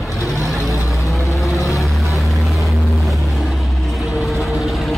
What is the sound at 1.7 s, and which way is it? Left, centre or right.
Vehicle, centre.